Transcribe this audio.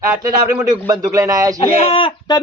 એટલે જ આપણે મોટી બંદૂક લઈને આયા છીએ. અલ્યા, તમે.